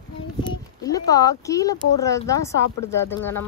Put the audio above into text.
இல்லப்பா, கீழே போடுறது தான் சாப்பிடுது அதுங்க. நம்ம.